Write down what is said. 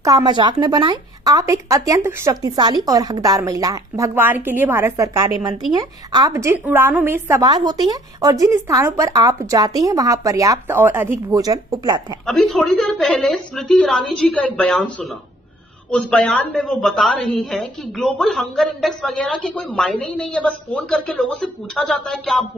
का मजाक न बनाएं। आप एक अत्यंत शक्तिशाली और हकदार महिला हैं। भगवान के लिए भारत सरकार में मंत्री हैं। आप जिन उड़ानों में सवार होते हैं और जिन स्थानों पर आप जाते हैं वहां पर्याप्त और अधिक भोजन उपलब्ध है। अभी थोड़ी देर पहले स्मृति ईरानी जी का एक बयान सुना। उस बयान में वो बता रही हैं कि global hunger index वगैरह के कोई मायने ही नहीं है, बस फोन करके लोगों से पूछा जाता है क्या आप।